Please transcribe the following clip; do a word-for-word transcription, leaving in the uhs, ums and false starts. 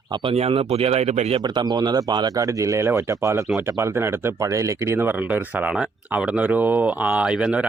അപ്പം ഞാൻ ഇന്ന് പുതിയതായിട്ട് പരിചയപ്പെടുത്താൻ പോകുന്നത് പാലക്കാട് ജില്ലയിലെ ഒറ്റപ്പാലത്ത് ഒറ്റപ്പാലത്തിനടുത്ത് പഴയ ലക്കിടി എന്ന് പറഞ്ഞിട്ടൊരു സ്ഥലമാണ്. അവിടുന്ന് ഒരു ഹൈവേന്ന് ഒരു.